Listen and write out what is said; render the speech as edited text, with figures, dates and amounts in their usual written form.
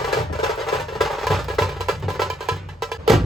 (no speech)